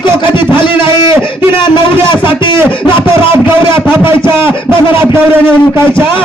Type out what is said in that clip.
कधी झाली नाही. तिने नवऱ्यासाठी रातोरात गौऱ्या थापायच्या, बाजारात गौऱ्या नेऊन विकायच्या.